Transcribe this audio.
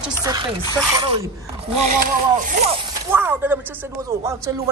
Chiếc xe cảnh sát quá rồi. Wow, wow, wow, wow, wow, wow, đây là một chiếc xe đua rồi. Wow, chơi luôn.